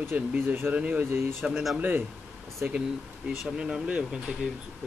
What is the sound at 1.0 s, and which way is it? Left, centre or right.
Speech, right.